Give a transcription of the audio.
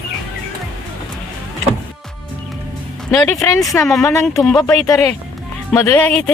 ನೋಡಿ ಫ್ರೆಂಡ್ಸ್, ನಮ್ಮಮ್ಮ ನಂಗೆ ತುಂಬ ಬೈತಾರೆ, ಮದುವೆ ಆಗೈತೆ.